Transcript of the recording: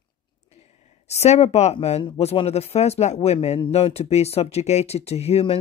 Sarah Baartman was one of the first black women known to be subjugated to human